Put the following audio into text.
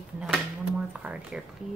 Knowing. One more card here, please.